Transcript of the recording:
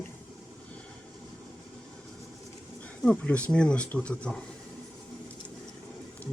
Ну, плюс-мінус тут там.